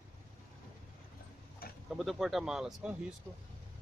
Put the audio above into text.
Câmbio do porta-malas com risco.